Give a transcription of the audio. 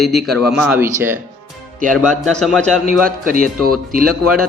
ખરીદી કરવામાં આવી છે. ત્યારબાદના સમાચારની વાત કરીએ તો તિલકવાડા.